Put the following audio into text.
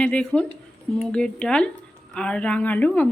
দেখুন মুগের ডাল আর রাঙালু।